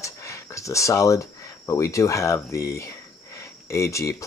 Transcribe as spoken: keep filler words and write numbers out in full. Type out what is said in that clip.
Because it's solid, but we do have the A G.